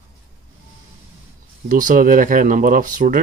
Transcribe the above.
दूसरा दे रखा है number of student.